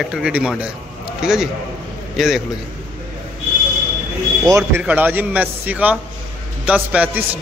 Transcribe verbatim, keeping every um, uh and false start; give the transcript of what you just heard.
Tractor की demand है। ठीक है जी, ये देख लो जी। और फिर खड़ा जी मैसी का दस पैंतीस।